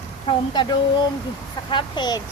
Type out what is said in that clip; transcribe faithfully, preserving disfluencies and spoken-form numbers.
พรมกระดุม scuff plate.